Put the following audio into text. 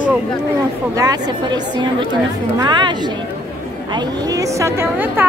Alguma fogaça aparecendo aqui na filmagem. Aí só tem um detalhe.